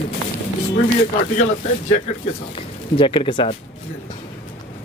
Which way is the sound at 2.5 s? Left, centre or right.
Left.